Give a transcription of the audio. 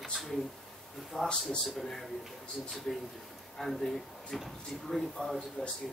Between the vastness of an area that is intervened in and the degree of biodiversity.